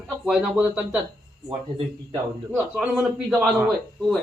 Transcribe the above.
કોઈ ના બોલે તમ તાર. વાઠે જઈને પીતા હોય. સોનું મને પી જવાનું હોય. ઓવે.